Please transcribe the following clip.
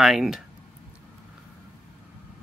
Mind.